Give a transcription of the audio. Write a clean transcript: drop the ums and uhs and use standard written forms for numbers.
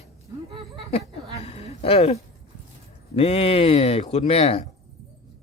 เออ นี่คุณแม่